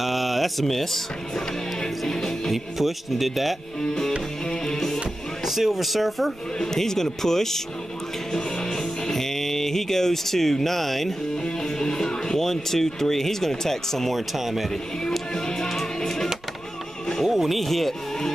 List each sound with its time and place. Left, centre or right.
0.0 s a sound: centre
0.7 s speech: centre
1.3 s music: centre
2.5 s a man's voice: centre
4.5 s music: centre
5.4 s a man's voice: centre
6.6 s speech: centre
8.3 s music: left
8.7 s music: centre
11.4 s speech: centre
14.1 s a man's voice: centre
15.3 s music: left
17.3 s speech: centre